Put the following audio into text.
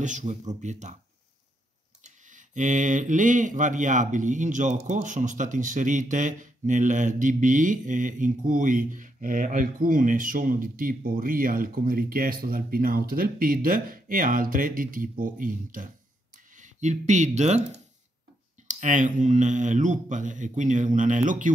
Le sue proprietà. Le variabili in gioco sono state inserite nel DB in cui alcune sono di tipo real come richiesto dal pinout del PID e altre di tipo int. Il PID è un loop, quindi un anello chiuso.